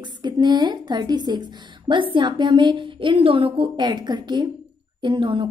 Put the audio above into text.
कितने हैं? 36। बस यहाँ पे हमें इन दोनों को ऐड करके, इन दोनों।